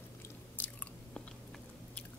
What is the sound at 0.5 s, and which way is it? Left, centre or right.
Chewing, left.